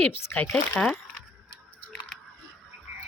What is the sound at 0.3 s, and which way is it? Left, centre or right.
Speech, left.